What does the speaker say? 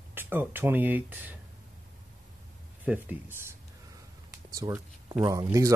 Oh, 2850s. So we're wrong. These